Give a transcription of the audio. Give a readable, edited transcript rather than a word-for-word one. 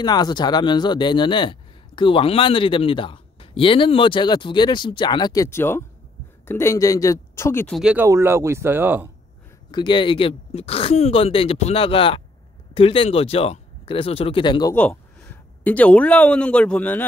나와서 자라면서 내년에 그 왕마늘이 됩니다. 얘는 뭐 제가 두 개를 심지 않았겠죠. 근데 이제 초기 두 개가 올라오고 있어요. 그게 이게 큰 건데 이제 분화가 덜 된 거죠. 그래서 저렇게 된 거고, 이제 올라오는 걸 보면은.